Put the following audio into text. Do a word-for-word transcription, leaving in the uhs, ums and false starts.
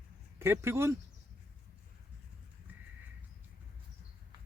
계피군.